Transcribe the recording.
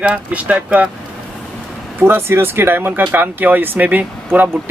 इस टाइप का पूरा सिरोस्की डायमंड का काम किया हुआ है, इसमें भी पूरा बुट्टी।